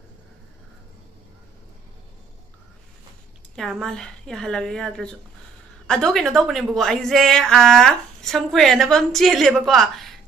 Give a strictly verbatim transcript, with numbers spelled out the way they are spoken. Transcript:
ꯌꯥꯔ ꯃꯥꯜꯂꯦ, ꯌꯥꯍꯜꯂꯒꯦ ꯌꯥꯗ꯭ꯔꯁꯨ꯫ ꯑꯗꯣ ꯀꯩꯅꯣ ꯇꯧꯕꯅꯦꯕꯀꯣ, ꯑꯩꯁꯦ ꯁꯝ ꯈꯣꯏꯔꯅꯕ ꯑꯃ ꯆꯦꯜꯂꯦꯕꯀꯣ꯫